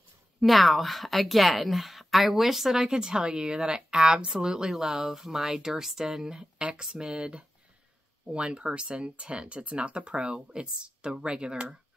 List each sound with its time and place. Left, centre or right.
0.4 s a woman's voice: centre
6.3 s speech: right